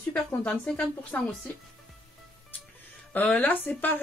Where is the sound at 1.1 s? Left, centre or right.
Left.